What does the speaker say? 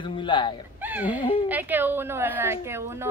Es un milagro. Es que uno, ¿verdad? Que uno.